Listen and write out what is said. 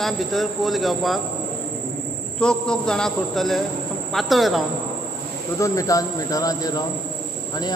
भितर कोल घेवपाक चौग चौग जाणां सोडटले, पातळ रावन 2-2 मिटरांचेर रावन आनी.